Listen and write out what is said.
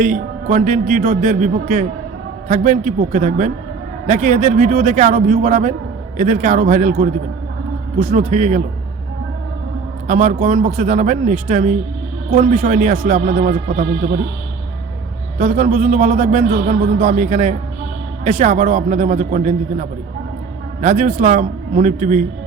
এই কন্টেন্ট ক্রিয়েটরদের বিপক্ষে থাকবেন কি পক্ষে থাকবেন, নাকি এদের ভিডিও দেখে আরও ভিউ বাড়াবেন, এদেরকে আরও ভাইরাল করে দিবেন? প্রশ্ন থেকে গেল। আমার কমেন্ট বক্সে জানাবেন নেক্সটে আমি কোন বিষয় নিয়ে আসলে আপনাদের মাঝে কথা বলতে পারি। ততক্ষণ পর্যন্ত ভালো থাকবেন, যতক্ষণ পর্যন্ত আমি এখানে এসে আবারও আপনাদের মাঝে কন্টেন্ট দিতে না পারি। নাজিম ইসলাম, মুনিব টিভি।